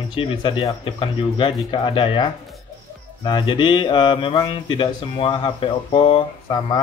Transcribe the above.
Kunci bisa diaktifkan juga jika ada ya. Nah, jadi memang tidak semua HP Oppo sama.